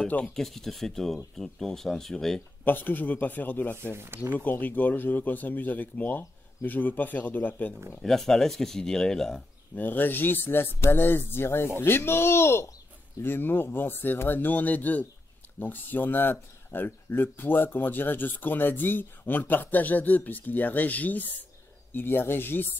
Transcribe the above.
Qu'est-ce qui te fait t'auto-censurer? Parce que je veux pas faire de la peine. Je veux qu'on rigole, je veux qu'on s'amuse avec moi, mais je veux pas faire de la peine. Voilà. Et Laspalès, qu'est-ce qu'il dirait, là? Mais Régis Laspalès dirait que l'humour, bon, c'est vrai, nous on est deux. Donc si on a le poids, comment dirais-je, de ce qu'on a dit, on le partage à deux, puisqu'il y a Régis, il y a Régis.